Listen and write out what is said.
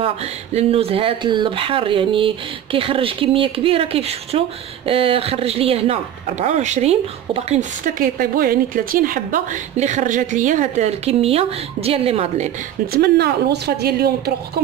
للنزهات للبحر، يعني كيخرج كمية كبيرة كيف شفتوا. خرج ليا هنا 24 وباقيين 6 كيطيبوا، يعني 30 حبه اللي خرجت ليا هاد الكمية ديال les madeleines. نتمنى الوصفة ديال اليوم تروقكم.